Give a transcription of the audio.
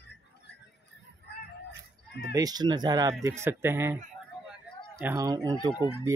Best नज़ारा आप देख सकते हैं। यहाँ ऊँटों को।